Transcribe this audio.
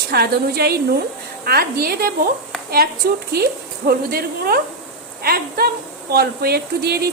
স্বাদ অনুযায়ী নুন, আর দিয়ে দেব এক চুটকি হলুদের গুঁড়ো, একদম অল্প একটু দিয়ে দিচ্ছি।